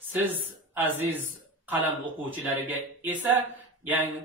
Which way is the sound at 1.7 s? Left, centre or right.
Centre.